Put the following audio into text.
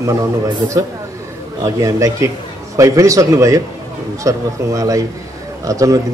मनाउनु भएको छ। अघि हामीलाई केक खुवाइ पनि सक्नुभयो। सर्वप्रथम उहाँलाई जन्मदिन।